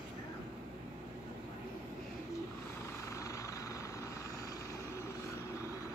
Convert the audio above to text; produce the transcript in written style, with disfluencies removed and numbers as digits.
(no speech)